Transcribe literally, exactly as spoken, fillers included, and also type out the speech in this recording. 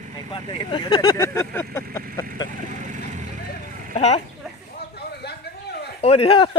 ให้ความได้เห็นเดียวได้ ฮะ โอ้เดี๋ยว